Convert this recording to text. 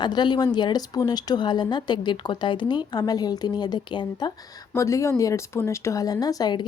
ಅದರಲ್ಲಿ ಒಂದು 2 ಸ್ಪೂನಷ್ಟು ಹಾಲನ್ನು ತೆಗೆದಿಟ್ಕೋತಾ ಇದ್ದೀನಿ. ಆಮೇಲೆ ಹೇಳ್ತೀನಿ ಅದಕ್ಕೆ ಅಂತ. ಮೊದಲಿಗೆ ಒಂದು 2 ಸ್ಪೂನಷ್ಟು ಹಾಲನ್ನು ಸೈಡ್ಗೆ.